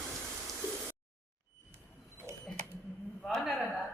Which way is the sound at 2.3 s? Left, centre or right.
Right.